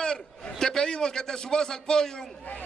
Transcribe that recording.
Te pedimos que te subas al podio.